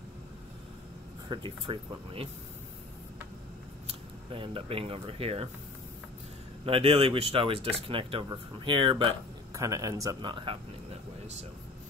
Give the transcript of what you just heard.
Pretty frequently. They end up being over here. And ideally we should always disconnect over from here, but it kind of ends up not happening that way, so.